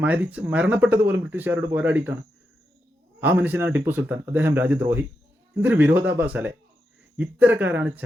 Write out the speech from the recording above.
മരണപ്പെട്ടതുപോലും ബ്രിട്ടീഷുകാരോട് പോരാടിയിട്ടാണ്. ആ മനുഷ്യനാണ് ടിപ്പു സുൽത്താൻ. അദ്ദേഹം രാജ്യദ്രോഹി. എന്തൊരു വിരോധാഭാസം അല്ലേ? ഇത്തരക്കാരാണ്.